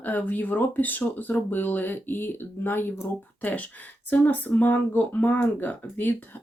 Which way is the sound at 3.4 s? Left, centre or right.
Left.